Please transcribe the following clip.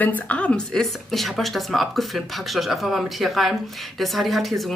Wenn es abends ist, ich habe euch das mal abgefilmt, packe ich euch einfach mal mit hier rein. Der Sadi hat hier so